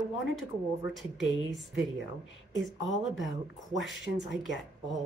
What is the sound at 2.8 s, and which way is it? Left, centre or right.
Speech, left.